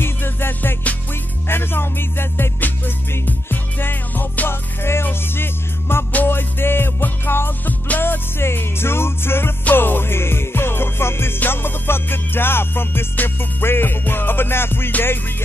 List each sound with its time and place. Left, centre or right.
0.0 s music: left